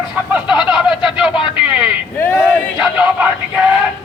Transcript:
সাব্যস্ত হতে হবে জাতীয় পার্টি। জাতীয় পার্টিকে।